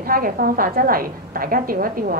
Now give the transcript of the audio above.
他嘅方法，即係例如大家調一調。